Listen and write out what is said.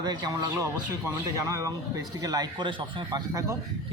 কেমন লাগলো অবশ্যই কমেন্টে জানাও এবং পেজটিকে লাইক করে সবসময় পাশে থাকো।